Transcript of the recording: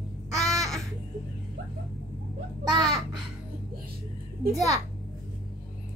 A. Ta. Ja.